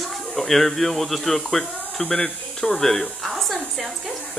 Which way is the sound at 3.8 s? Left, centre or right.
Right.